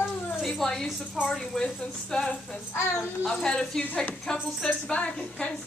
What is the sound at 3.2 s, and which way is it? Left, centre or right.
Speech, centre.